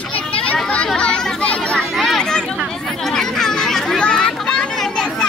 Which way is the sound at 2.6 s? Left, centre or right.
Centre.